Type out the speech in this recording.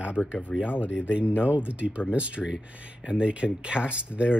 Fabric of reality. They know the deeper mystery, and they can cast their